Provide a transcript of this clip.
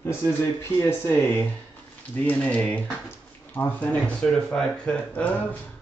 This is a PSA DNA authentic certified cut of